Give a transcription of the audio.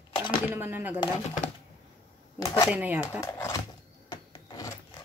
Parang hindi naman na nagalaw. Patay na yata.